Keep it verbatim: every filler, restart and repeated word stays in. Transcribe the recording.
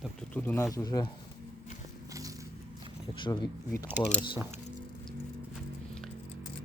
Тобто тут у нас вже, якщо від колеса.